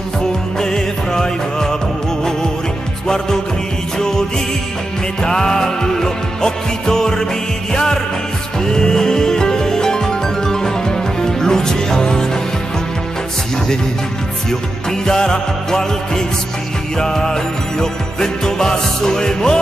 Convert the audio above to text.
Fonde fra i vapori, sguardo grigio di metallo, occhi torbidi al risveglio. L'oceanico silenzio mi darà qualche spiraglio, vento basso e.